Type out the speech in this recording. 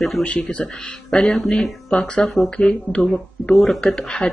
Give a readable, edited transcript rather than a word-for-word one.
दुरूद के साथ। पहले आपने पाक साफ होके दो रकत।